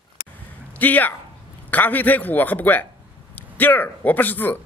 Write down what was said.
第一，咖啡太苦，我喝不惯。第二，我不识字。